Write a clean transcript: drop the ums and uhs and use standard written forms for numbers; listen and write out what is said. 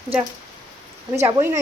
যা, আমি যাবোই না।